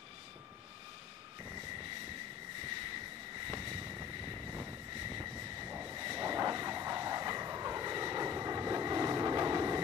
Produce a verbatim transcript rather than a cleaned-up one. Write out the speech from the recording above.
(no speech)